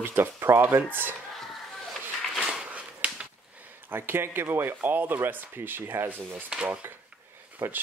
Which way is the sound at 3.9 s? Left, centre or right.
Right.